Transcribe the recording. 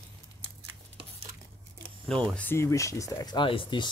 No, see which is the XR is this.